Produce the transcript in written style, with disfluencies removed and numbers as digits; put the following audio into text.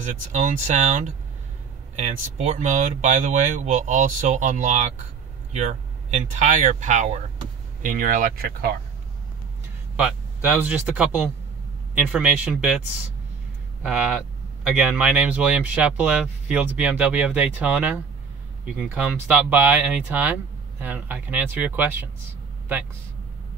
Its own sound, and sport mode, by the way, will also unlock your entire power in your electric car. But that was just a couple information bits. Again, my name is William Shepelev, Fields BMW of Daytona. You can come stop by anytime and I can answer your questions. Thanks.